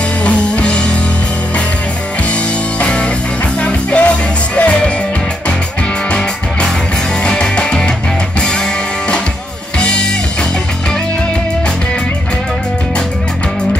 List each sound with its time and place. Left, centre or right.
0.2 s music: left
2.8 s music: left
7.2 s music: centre
9.8 s music: centre